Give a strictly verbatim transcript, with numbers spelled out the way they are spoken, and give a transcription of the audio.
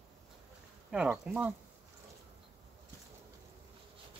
Iar acum